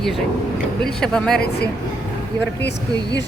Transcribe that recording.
Їжі. Більше в Америці європейської їжі.